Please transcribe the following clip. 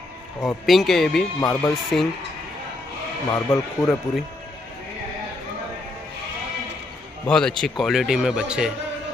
और पिंक है ये भी, मार्बल सिंग, मार्बल खूर है पूरी, बहुत अच्छी क्वालिटी में बच्चे।